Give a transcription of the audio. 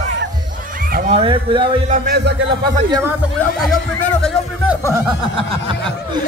Vamos a ver, cuidado ahí en la mesa que la pasan llevando. Cuidado, cayó primero, cayó primero.